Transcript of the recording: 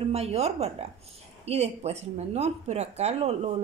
El mayor, ¿verdad? Y después el menor, pero acá lo